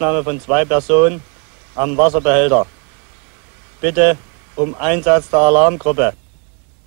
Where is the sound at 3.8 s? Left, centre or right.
Right.